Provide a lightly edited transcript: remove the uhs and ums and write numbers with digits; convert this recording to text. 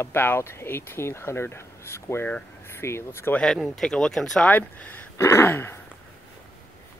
About 1,800 square feet. Let's go ahead and take a look inside.